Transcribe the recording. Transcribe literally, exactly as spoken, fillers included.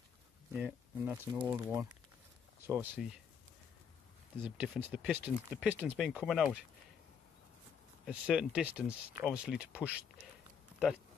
Yeah, and that's an old one. So obviously there's a difference. The piston, the piston's been coming out a certain distance, obviously to push that.